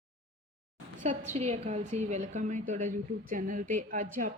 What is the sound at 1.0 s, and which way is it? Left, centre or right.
A woman's voice, right.